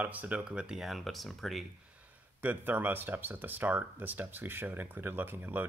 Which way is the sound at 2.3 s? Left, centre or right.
Right.